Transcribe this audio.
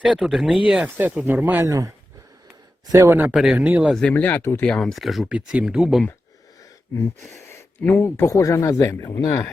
Все тут гниє, все тут нормально. Все вона перегнила, земля тут, я вам скажу, під цим дубом. Ну, похожа на землю. Вона.